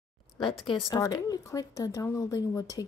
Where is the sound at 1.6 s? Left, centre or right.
Left.